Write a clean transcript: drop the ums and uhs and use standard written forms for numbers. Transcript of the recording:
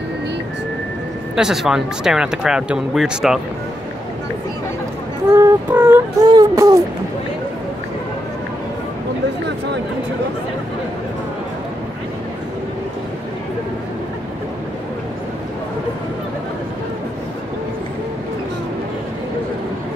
This is fun, staring at the crowd doing weird stuff. Doesn't that sound like